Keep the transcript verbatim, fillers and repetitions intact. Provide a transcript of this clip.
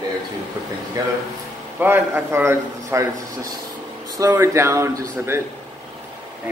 Day or two to put things together. But I thought I decided to just slow it down just a bit.